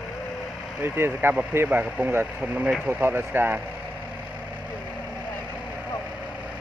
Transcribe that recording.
នេះជាសកម្មភាពបាទកំពុងតែឈុននេះឈោថតអេស្កា។